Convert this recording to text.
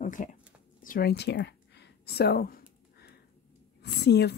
Okay, it's right here. So, see if